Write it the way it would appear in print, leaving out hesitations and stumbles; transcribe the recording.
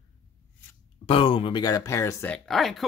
Boom, and we got a Parasect. All right, cool.